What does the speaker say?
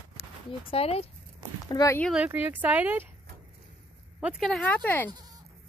Are you excited? What about you, Luke? Are you excited? What's gonna happen?